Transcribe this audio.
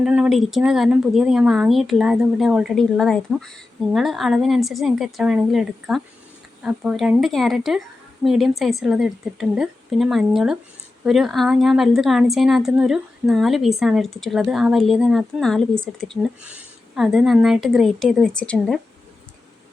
ഇവിടെ ഇരിക്കുന്നത് കാരണം പുതിയത് ഞാൻ വാങ്ങിയിട്ടില്ല, അത് ഇവിടെ ഓൾറെഡി ഉള്ളതായിരുന്നു. നിങ്ങൾ അളവിനനുസരിച്ച് നിങ്ങൾക്ക് എത്ര വേണമെങ്കിലും എടുക്കാം. അപ്പോൾ 2 ക്യാരറ്റ് മീഡിയം സൈസുള്ളത് എടുത്തിട്ടുണ്ട്. പിന്നെ മഞ്ഞൾ ഒരു ഞാൻ വലുത് കാണിച്ചതിനകത്തുനിന്നൊരു 4 പീസാണ് എടുത്തിട്ടുള്ളത്. ആ വലിയതിനകത്ത് 4 പീസ് എടുത്തിട്ടുണ്ട്. അത് നന്നായിട്ട് ഗ്രേറ്റ് ചെയ്ത് വെച്ചിട്ടുണ്ട്.